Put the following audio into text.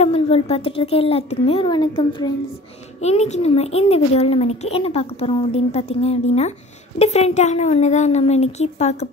Tamil world பார்த்துட்டு இருக்க எல்லாத்துக்குமே ஒரு வணக்கம் ஃப்ரெண்ட்ஸ். இன்றைக்கி நம்ம இந்த வீடியோவில் நம்ம இன்றைக்கி என்ன பார்க்க போகிறோம் அப்படின்னு பார்த்தீங்க அப்படின்னா, டிஃப்ரெண்ட்டான ஒன்று தான் நம்ம இன்றைக்கி பார்க்க.